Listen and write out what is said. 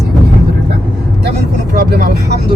আলহামদুলিল্লাহ তেমন কোনো প্রবলেম।